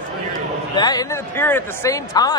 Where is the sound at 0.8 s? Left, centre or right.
Centre.